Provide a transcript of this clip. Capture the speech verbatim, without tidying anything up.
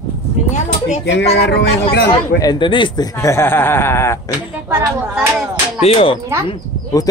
Venía lo que este es para agarró eso grande, pues. ¿Entendiste? Este es para botar este, la Tío, mira. Usted.